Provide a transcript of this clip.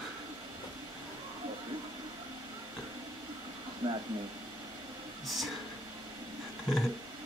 Smash me.